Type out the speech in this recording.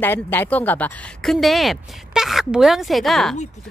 날 건가 봐. 근데 딱 모양새가.